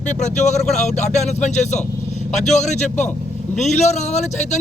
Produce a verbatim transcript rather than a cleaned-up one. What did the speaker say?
ప్రతి ఒక్కరు కూడా అటు అనౌన్స్మెంట్ చేసాం. ప్రతి ఒక్కరికి చెప్పాం, మీలో రావాలి చైతన్యం.